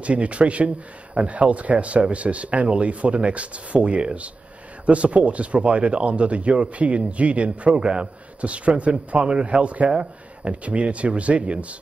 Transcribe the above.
Nutrition and healthcare services annually for the next 4 years. The support is provided under the European Union program to strengthen primary healthcare and community resilience.